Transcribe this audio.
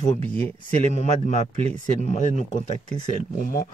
Vos billets, c'est le moment de m'appeler, c'est le moment de nous contacter, c'est le moment.